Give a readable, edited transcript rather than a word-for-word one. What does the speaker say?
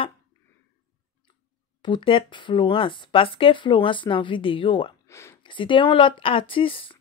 Poutèt Florence, paske Florence nan videyo a. Si te yon lòt atis.